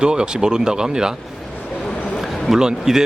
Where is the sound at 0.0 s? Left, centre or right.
Right.